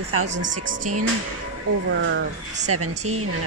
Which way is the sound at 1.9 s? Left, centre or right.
Right.